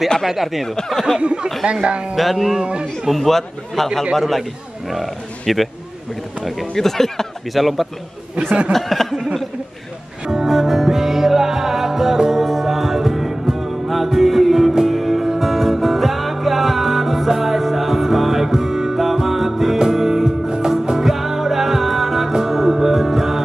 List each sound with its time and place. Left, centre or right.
0.3 s speech: centre
1.2 s speech: right
1.9 s music: right
2.3 s speech: centre
2.6 s speech: right
3.1 s a man's voice: centre
7.5 s a man's voice: centre
8.4 s speech: right
8.7 s a man's voice: centre
9.1 s a sound: centre
10.2 s music: centre
20.2 s music: right
21.0 s music: centre